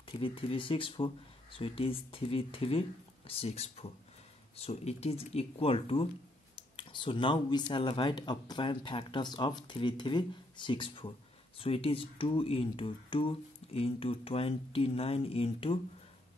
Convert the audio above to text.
3364. So it is 3364. So it is equal to, so now we shall write a prime factors of 3364. So it is 2 into 2 into 29 into